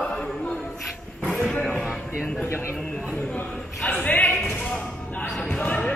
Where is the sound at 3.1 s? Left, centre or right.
Left.